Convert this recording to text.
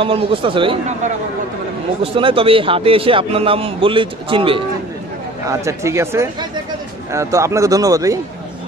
আমার মুখস্থ আছে ভাই? মুখস্থ নাই, তবে এই হাটে এসে আপনার নাম বললেই চিনবে। আচ্ছা ঠিক আছে, তো আপনাকে ধন্যবাদ ভাই।